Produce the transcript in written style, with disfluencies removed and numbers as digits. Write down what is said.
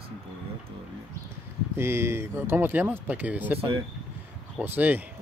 Por allá todavía. ¿Y cómo te llamas? Para que sepan. José. José.